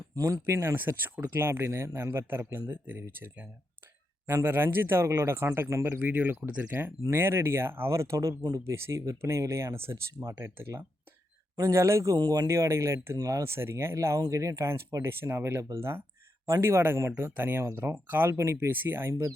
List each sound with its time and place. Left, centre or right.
0.1 s speech: right
0.4 s speech: right
4.4 s speech: right
6.0 s speech: right
8.7 s speech: right
12.1 s speech: right
12.5 s speech: right